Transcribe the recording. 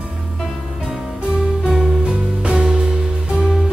(no speech)